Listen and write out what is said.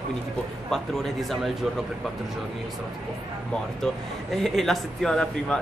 Quindi tipo 4 ore di esame al giorno per 4 giorni, io sono tipo morto. E la settimana prima.